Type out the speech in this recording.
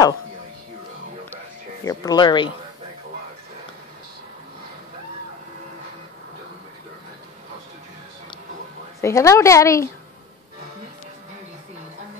Oh. You're blurry. Say hello, Daddy.